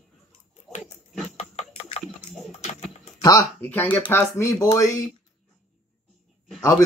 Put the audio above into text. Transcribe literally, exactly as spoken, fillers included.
Ha! You can't get past me, boy! I'll be